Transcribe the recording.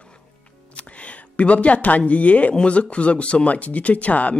Biba byatangiye. Muze kuza gusoma iki gice cya.